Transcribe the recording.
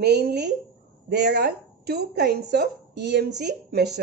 Mainly, there are two kinds of EMG measurement.